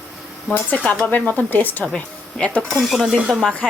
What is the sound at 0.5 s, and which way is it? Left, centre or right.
Speech, left.